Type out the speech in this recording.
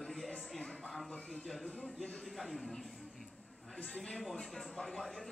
Di JSN tempat ambo kerjo dulu, dio duduk tingkat 5. Ha, istimewo sikit sebab wak dio tu.